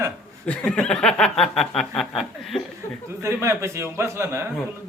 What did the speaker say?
तू जरी माझ्यापाशी येऊन बसला ना तुला.